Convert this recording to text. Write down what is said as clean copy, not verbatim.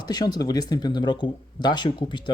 W 2025 roku da się kupić.